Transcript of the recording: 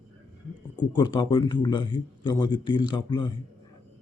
Cooker तापायला ठेवलं आहे, त्यामध्ये तेल तापलं आहे.